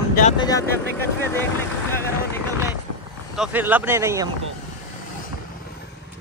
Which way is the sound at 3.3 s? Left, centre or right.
Centre.